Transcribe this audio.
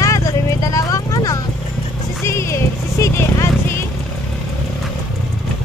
May dalawang anak. Si CJ at si